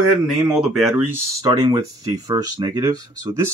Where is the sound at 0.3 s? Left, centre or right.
Centre.